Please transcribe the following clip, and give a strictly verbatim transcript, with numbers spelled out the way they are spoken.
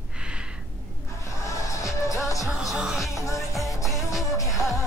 더 천천히 너를 애태우게.